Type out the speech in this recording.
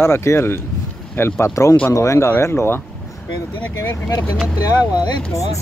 Aquí el patrón cuando venga a verlo, ¿va? Pero tiene que ver primero que no entre agua adentro, ¿va?